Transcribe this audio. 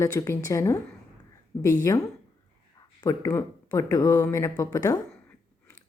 చూపించాను. బియ్యం పొట్టు మినపప్పుతో.